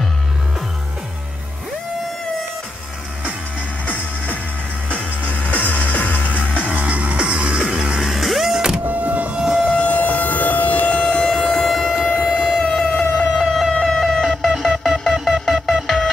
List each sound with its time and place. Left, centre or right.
3.8 s music: left
6.7 s music: right
8.0 s power windows: centre
8.8 s civil defense siren: right
9.4 s civil defense siren: centre
9.7 s civil defense siren: left
11.2 s civil defense siren: centre
12.2 s civil defense siren: centre
12.6 s a sound: centre
13.3 s siren: centre
13.8 s a sound: centre
15.0 s music: centre